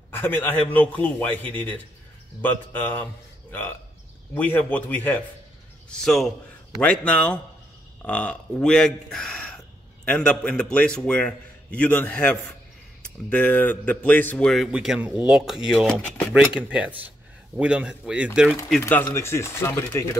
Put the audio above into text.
I mean, I have no clue why he did it, but we have what we have. So right now, we end up in the place where you don't have the place where we can lock your braking pads. We don't, it doesn't exist. Somebody take it.